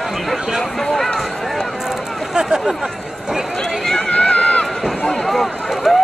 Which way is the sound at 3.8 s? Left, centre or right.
Left.